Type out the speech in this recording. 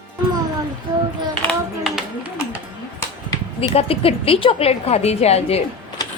દીકા, તે કેટલી ચોકલેટ ખાધી છે આજે?